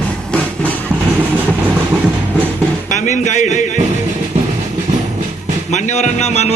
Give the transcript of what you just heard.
ग्रामीण गाईड मान्यवरांना.